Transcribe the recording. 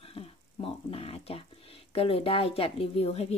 หมอกหนาจ้ะ ก็เลยได้จัดรีวิวให้พี่